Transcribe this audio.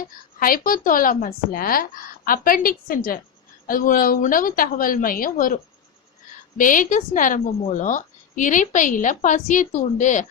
ஹைப்போதாலமஸ்ல appendix என்ற அது உணவு தகவல் மையம் வரும். வேகஸ் நரம்பு மூலம் இரைப்பையில பசியை தூண்டு.